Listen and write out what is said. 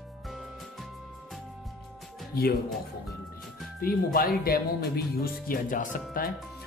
ये ऑफ हो गया रोटेशन। तो ये मोबाइल डेमो में भी यूज़ किया जा सकता है।